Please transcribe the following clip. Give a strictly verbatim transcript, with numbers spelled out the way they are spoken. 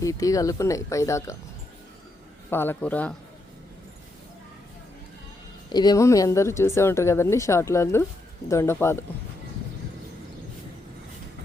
ఈ తీగ అల్లుకున్నాయి పైదాకా. పాలకూర ఇదేమో మీ అందరూ చూసే ఉంటారు కదండి షార్ట్లందు, దొండపాదు.